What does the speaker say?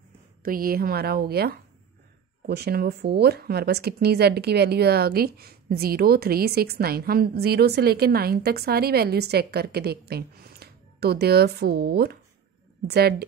तो ये हमारा हो गया क्वेश्चन नंबर 4। हमारे पास कितनी z की वैल्यू आ गई, 0 3 6 9। हम 0 से लेकर 9 तक सारी वैल्यूज चेक करके देखते हैं। तो देयरफॉर z।